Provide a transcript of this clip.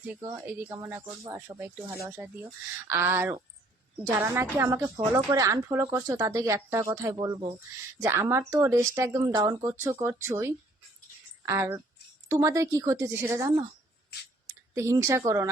থেকো, এই কামনা করবো। আর সবাই একটু ভালোবাসা দিও। আর যারা নাকি আমাকে ফলো করে আনফলো করছো, তাদেরকে একটা কথাই বলবো যে আমার তো রেসটা একদম ডাউন করছো করছোই, আর তোমাদের কি ক্ষতি হচ্ছে সেটা জানো তো? হিংসা করো না।